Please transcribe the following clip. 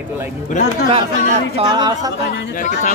Itu lagi. Berarti soal Alshad. Nyari.